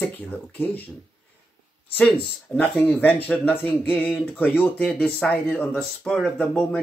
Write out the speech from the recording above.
Particular occasion. Since nothing ventured, nothing gained, Coyote decided on the spur of the moment.